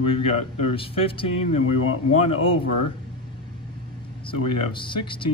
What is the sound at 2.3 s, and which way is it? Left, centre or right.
Speech, left.